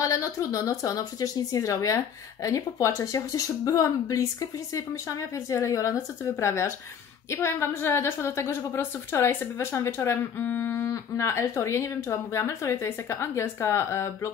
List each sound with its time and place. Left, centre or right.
0.0 s a woman's voice: left
10.4 s a sound: left
10.9 s a woman's voice: left